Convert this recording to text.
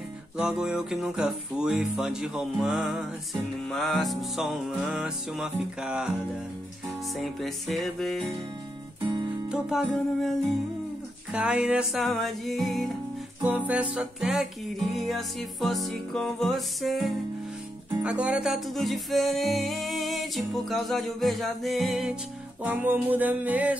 Logo eu que nunca fui fã de romance, no máximo só um lance, uma ficada, sem perceber. Tô pagando minha língua, caí nessa armadilha. Confesso até queria se fosse com você. Agora tá tudo diferente por causa de um beijadente. O amor muda mesmo.